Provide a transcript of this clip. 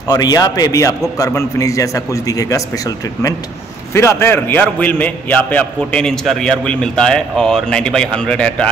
और यहाँ पे भी आपको कार्बन फिनिश जैसा कुछ दिखेगा, स्पेशल ट्रीटमेंट। फिर आता है रियर व्हील में, यहाँ पे आपको 10 इंच का रियर व्हील मिलता है और 90/100 है।